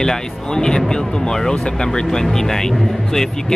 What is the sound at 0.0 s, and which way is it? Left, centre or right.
Speech, left.